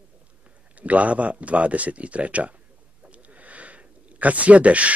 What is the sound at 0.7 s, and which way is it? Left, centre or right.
Speech, right.